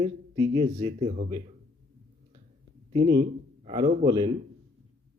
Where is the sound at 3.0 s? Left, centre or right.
Right.